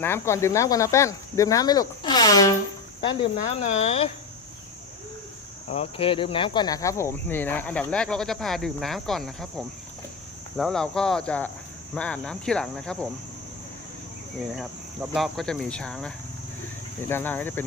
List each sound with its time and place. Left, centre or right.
0.0 s speech: centre
5.6 s speech: left; by 13.1 s centre
15.1 s speech: centre